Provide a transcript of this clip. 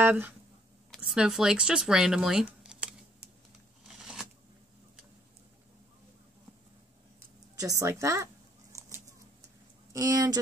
Snowflakes just randomly. Just like that. And just